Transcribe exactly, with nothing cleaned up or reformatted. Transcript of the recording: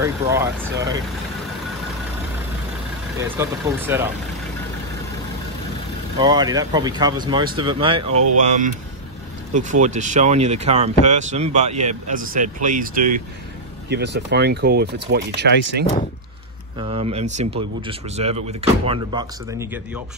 Very bright, so yeah, it's got the full setup. Alrighty, that probably covers most of it, mate. I'll um, look forward to showing you the car in person, but yeah, as I said, please do give us a phone call if it's what you're chasing. Um, and simply we'll just reserve it with a couple hundred bucks, so then you get the option.